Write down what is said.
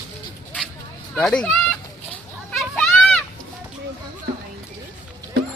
Daddy.